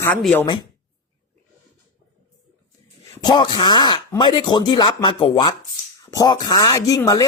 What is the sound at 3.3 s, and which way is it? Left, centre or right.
Speech, centre.